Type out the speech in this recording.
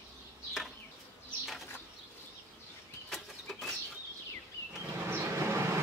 (no speech)